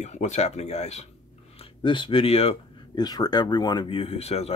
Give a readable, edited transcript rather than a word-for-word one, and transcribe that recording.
What's happening, guys? This video is for every one of you who says